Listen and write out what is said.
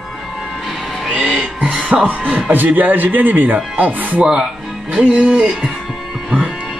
J'ai bien aimé là. Enfoiré.